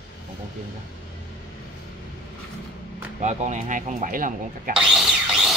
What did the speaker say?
Còn con kia sao? Rồi con này 207 là một con cắt cặp.